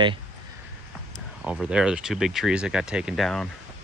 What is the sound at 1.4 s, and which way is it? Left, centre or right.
Speech, centre.